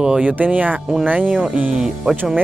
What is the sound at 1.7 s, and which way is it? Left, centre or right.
Speech, centre.